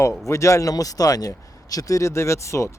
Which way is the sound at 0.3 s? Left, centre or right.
Left.